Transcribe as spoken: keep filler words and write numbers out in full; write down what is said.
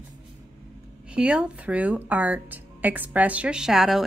Heal through art. Express your shadow.